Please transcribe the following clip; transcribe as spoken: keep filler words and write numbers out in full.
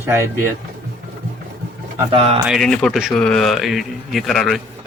शाळेत बियत. आता identity photo show हे करालोय.